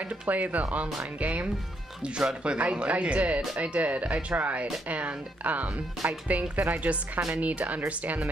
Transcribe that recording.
To play the online game. You tried to play the online game? I did. I tried, and I think that I just kind of need to understand the